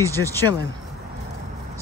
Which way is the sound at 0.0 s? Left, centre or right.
Centre.